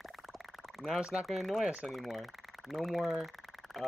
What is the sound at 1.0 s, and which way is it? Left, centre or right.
Speech, centre.